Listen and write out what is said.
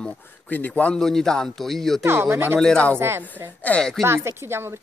Quindi quando ogni tanto io, te o No, ma noi cazzeggiamo Emanuele Rauco sempre. Quindi Basta e chiudiamo perché.